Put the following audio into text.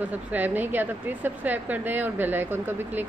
Subscribe नहीं किया तो प्लीज़ सब्सक्राइब कर दें और बेल आइकन को भी क्लिक।